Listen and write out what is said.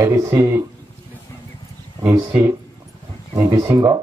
ADC ni seat ni bisingo.